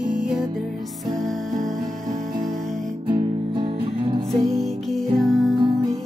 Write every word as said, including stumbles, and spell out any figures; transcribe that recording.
Other side. Take it on.